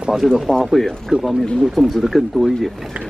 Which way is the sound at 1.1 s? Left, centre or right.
Right.